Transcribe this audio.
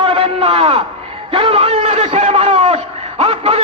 পারবেন না। কেন বাংলাদেশের মানুষ আপনাদের।